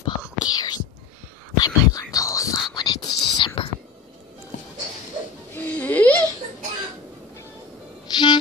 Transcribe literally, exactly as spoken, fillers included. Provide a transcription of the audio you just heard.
But who cares? I might learn the whole song when it's December.